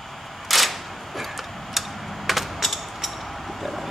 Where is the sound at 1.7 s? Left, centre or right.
Centre.